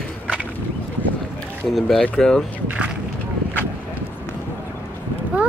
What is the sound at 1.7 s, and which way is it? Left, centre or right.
Speech, centre.